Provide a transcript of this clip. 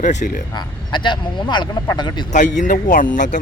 രക്ഷയില്ല. ആ അച്ഛാ, മൂന്നാൾക്കുണ്ട് പടം കെട്ടിയത്. കയ്യിന്റെ വണ്ണൊക്കെ.